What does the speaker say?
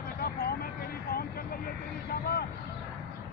बेटा, फॉर्म है तेरी, फॉर्म चल रही है तेरी, शाबाश।